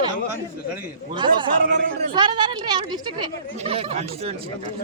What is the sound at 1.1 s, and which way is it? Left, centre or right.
Speech, centre.